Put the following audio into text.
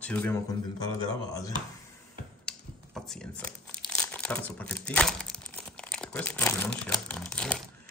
Ci dobbiamo accontentare della base. Pazienza. Terzo pacchettino. Questo proprio non si aprono così.